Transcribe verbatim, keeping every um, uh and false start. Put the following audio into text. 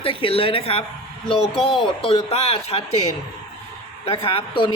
จะเขียนเลยนะครับ โลโก้โตโยต้าชัดเจน นะครับตัวนี้